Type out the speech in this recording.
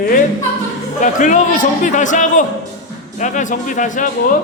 자, 글러브 정비 다시 하고, 약간 정비 다시 하고.